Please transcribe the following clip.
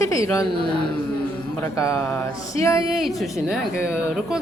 이런 뭐랄까 CIA 출신은 그.